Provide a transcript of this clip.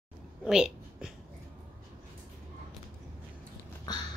Wait.